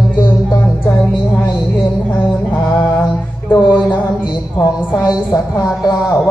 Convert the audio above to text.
จึงตั้งใจไม่ให้เห็นเหินห่าง โดยน้ำจิตผ่องใสศรัทธากล้า